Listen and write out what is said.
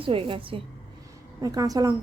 হয়ে গেছে। কাঁচা লঙ্কা।